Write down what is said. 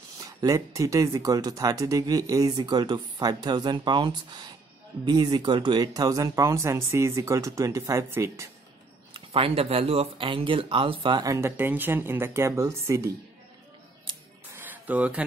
Let theta is equal to 30 degree, A is equal to 5000 pounds, B is equal to 8000 pounds and C is equal to 25 feet. Find the value of angle alpha and the tension in the cable CD. তো এখানে